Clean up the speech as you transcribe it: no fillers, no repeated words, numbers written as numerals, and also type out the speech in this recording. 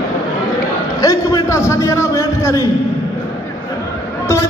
1 منٹ حسن یارا ویٹ کری۔